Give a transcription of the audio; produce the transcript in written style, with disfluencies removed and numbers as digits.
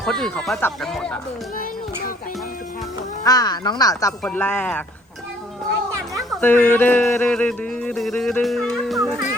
คนอื่นเขาก็จับกันหมดอ่ะ น้องหนาวจับคนแรก ตื้อดื้อดื้อดื้อดื้อดื้อดื้อดื้อ